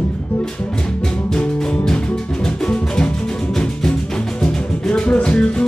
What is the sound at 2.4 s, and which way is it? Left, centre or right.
Music, centre.